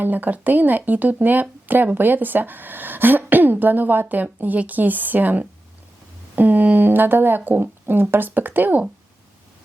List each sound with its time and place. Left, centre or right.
0.0 s speech: right